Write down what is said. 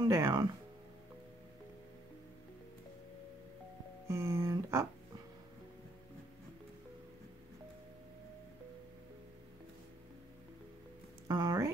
Down and up. All right.